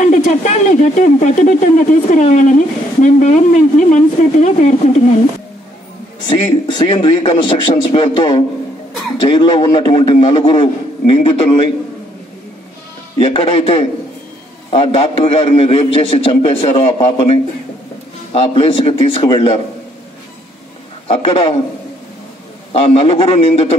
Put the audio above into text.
ఇలాంటి చట్టాల్ని గట్టి పట్టుదిట్టంగా తీసుకురావాలని నేను గవర్నమెంట్ని మనస్ఫూర్తిగా కోరుకుంటున్నాను. సీన్ రీకన్స్ట్రక్షన్స్ పేరుతో జైల్లో ఉన్నటువంటి నలుగురు నిందితుల్ని ఎక్కడైతే ఆ డాక్టర్ గారిని రేప్ చేసి చంపేశారో ఆ పాపని ఆ ప్లేస్కి తీసుకువెళ్లారు. అక్కడ ఆ నలుగురు నిందితులు.